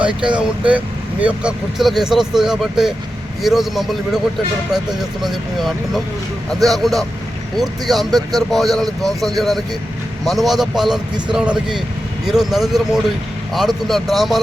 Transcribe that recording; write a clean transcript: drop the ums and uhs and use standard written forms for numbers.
ఐక్యంగా ఉంటే మీ యొక్క కుర్చీలకు ఎసరు వస్తుంది కాబట్టి ఈరోజు మమ్మల్ని విడగొట్టేటువంటి ప్రయత్నం చేస్తున్నామని చెప్పి మేము అంటున్నాం. అంతేకాకుండా పూర్తిగా అంబేద్కర్ భావజాలాన్ని ధ్వంసం చేయడానికి, మనువాద పాలన తీసుకురావడానికి ఈరోజు నరేంద్ర మోడీ ఆడుతున్న డ్రామాలు.